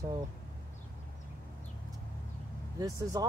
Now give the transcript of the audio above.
So this is